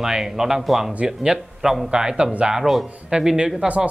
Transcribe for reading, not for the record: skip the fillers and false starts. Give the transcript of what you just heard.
Này nó đang toàn diện nhất trong cái tầm giá rồi. Tại vì nếu chúng ta so